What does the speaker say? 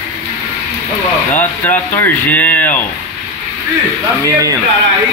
Da Tratorgel. Menino.